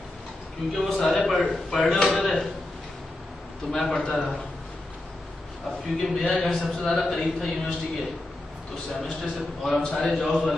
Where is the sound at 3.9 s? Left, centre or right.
Left.